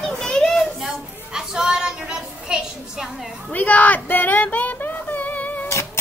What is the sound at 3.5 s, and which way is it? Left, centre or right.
Speech, left.